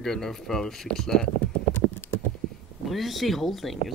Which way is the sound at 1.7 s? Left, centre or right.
Left.